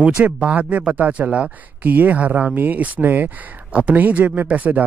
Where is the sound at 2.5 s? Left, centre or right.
Right.